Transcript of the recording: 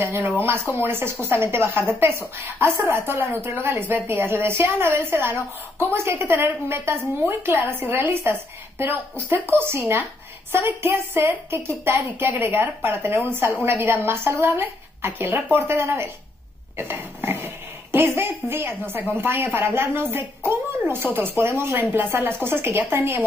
Año Nuevo más comunes es justamente bajar de peso. Hace rato la nutrióloga Lisbeth Díaz le decía a Anabel Sedano cómo es que hay que tener metas muy claras y realistas. Pero ¿usted cocina? ¿Sabe qué hacer, qué quitar y qué agregar para tener una vida más saludable? Aquí el reporte de Anabel. Lisbeth Díaz nos acompaña para hablarnos de cómo nosotros podemos reemplazar las cosas que ya teníamos.